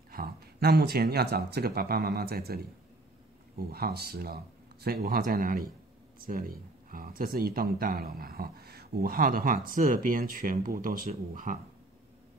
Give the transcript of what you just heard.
好，那目前要找这个爸爸妈妈在这里，5号10楼，所以5号在哪里？这里。好，这是一栋大楼嘛，哈。5号的话，这边全部都是5号。